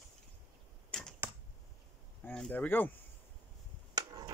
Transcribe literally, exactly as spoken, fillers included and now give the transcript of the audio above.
And there we go.